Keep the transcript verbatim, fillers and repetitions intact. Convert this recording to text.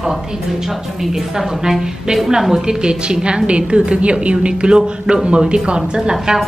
Có thể lựa chọn cho mình cái sản phẩm này. Đây cũng là một thiết kế chính hãng đến từ thương hiệu Uniqlo, độ mới thì còn rất là cao.